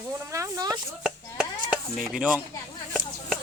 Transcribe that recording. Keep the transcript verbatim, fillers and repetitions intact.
หูน้ำเล้าเนาะ นี่พี่น้อง